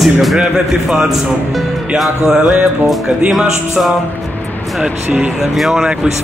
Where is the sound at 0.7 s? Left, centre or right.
Centre.